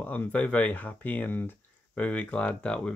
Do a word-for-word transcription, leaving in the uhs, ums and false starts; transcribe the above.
I'm very, very happy and very, very glad that we've